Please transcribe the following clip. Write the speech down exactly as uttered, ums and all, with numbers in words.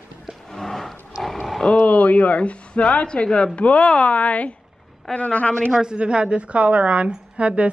Oh, you are such a good boy. I don't know how many horses have had this collar on, had this.